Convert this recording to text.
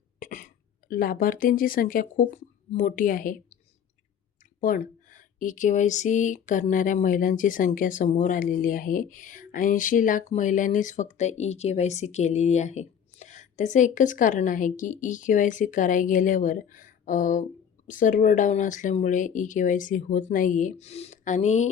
लाभार्थींची संख्या खूप मोठी आहे, पण eKYC करणाऱ्या महिलांची संख्या समोर आलेली आहे. 80 लाख महिलांनीच फक्त eKYC केलेली आहे. त्याचं एकच कारण आहे की eKYC करायला गेल्यावर सर्व्हर डाऊन असल्यामुळे eKYC होत नाही आहे आणि.